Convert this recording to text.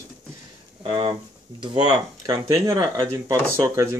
Два контейнера, один под сок, один